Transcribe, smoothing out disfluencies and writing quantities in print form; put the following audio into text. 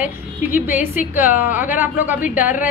क्योंकि बेसिक अगर आप लोग अभी डर रहे।